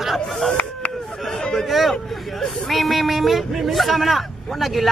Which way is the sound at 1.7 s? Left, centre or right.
Centre.